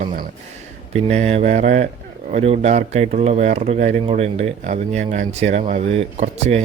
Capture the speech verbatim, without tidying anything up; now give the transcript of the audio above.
എന്നാണ്. പിന്നെ വേറെ ഒരു ഡാർക്കായിട്ടുള്ള വേറൊരു കാര്യം കൂടെ ഉണ്ട്, അത് ഞാൻ കാണിച്ചു തരാം. അത് കുറച്ച് കഴിഞ്ഞ്.